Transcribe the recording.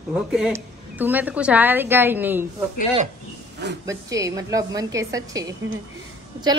Okay. तुम्हें तो कुछ आएगा ही नहीं. ओके. बच्चे मतलब मन के सच्चे. चलो.